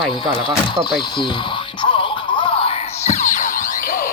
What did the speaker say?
อย่างนี้ก่อนแล้วก็ตบไปอีกที